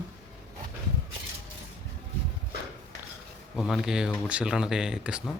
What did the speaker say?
గుమ్మానికి would shelter అనేది ఎక్కిస్తున్నాం.